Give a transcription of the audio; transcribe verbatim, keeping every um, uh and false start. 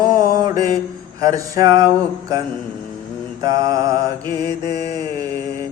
ಹರ್ಷ ಉಕ್ಕಂತಾಗಿದೆ.